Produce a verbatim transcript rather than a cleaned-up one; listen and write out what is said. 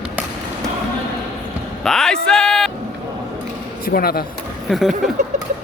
나이스! 피곤하다.